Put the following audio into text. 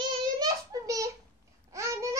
Güneş gibi. Ardına.